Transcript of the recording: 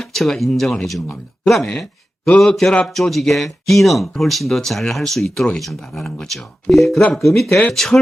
식약처가 인정을 해주는 겁니다. 그 다음에 그 결합 조직의 기능 훨씬 더 잘 할 수 있도록 해준다라는 거죠. 예, 그 다음에 그 밑에.